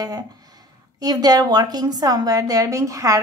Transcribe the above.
हैं। If they are working somewhere, they are being.